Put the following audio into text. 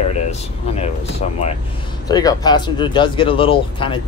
There it is. I knew it was somewhere. There you go. Passenger does get a little kind of